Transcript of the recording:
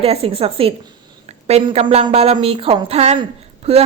แด่สิ่งศักดิ์สิทธิ์ เป็นกำลังบารมีของท่าน เพื่อ